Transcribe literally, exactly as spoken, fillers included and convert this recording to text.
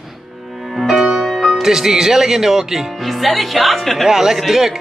Het is hier gezellig in de hockey. Gezellig, ja? Ja, lekker druk.